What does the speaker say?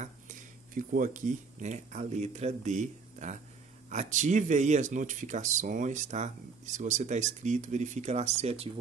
Ficou aqui, né, a letra D, tá? Ative aí as notificações, tá? Se você está inscrito, verifica lá se ativou.